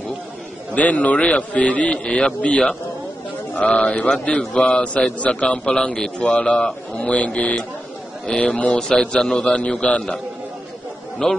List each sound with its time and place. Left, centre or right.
0.7 s a man's voice: left
8.7 s a man's voice: centre; by 10.1 s left
11.2 s a man's voice: centre